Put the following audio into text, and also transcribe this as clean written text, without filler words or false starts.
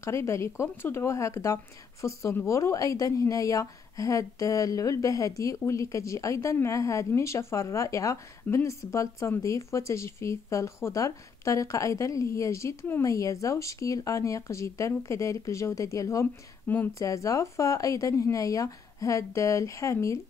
قريبه لكم، توضعوا هكذا في الصنبور. وأيضا هنايا هاد العلبة هذه واللي كتجي أيضا مع هاد المنشفه الرائعة بالنسبة للتنظيف وتجفيف الخضر بطريقة أيضا اللي هي جد مميزة وشكل أنيق جدا، وكذلك الجودة ديالهم ممتازة. فايضا هنايا هاد الحامل.